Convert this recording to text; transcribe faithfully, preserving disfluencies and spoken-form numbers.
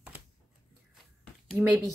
You may be